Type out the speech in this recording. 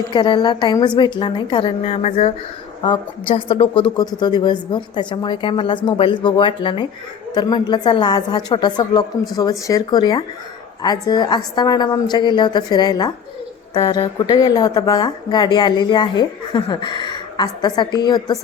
करायला टाईमच भेटला नाही, कारण माझं खूप जास्त डोकं दुखत होतं दिवसभर. त्याच्यामुळे काय मला आज मोबाईलच बघू वाटला नाही. तर म्हटलं चला, आज हा छोटासा ब्लॉग तुमच्यासोबत शेअर करूया. आज आस्था मॅडम आमच्या गेल्या होत्या फिरायला. तर कुठे गेल्या होता बघा, गाडी आलेली आहे. आस्थासाठी होतं.